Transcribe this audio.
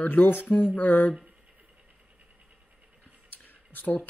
Luften, der står.